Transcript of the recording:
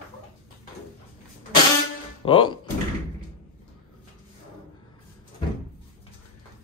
Sånn.